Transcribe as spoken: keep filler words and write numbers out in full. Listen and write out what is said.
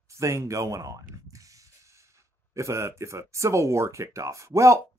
thing going on. If a, if a civil war kicked off. Well,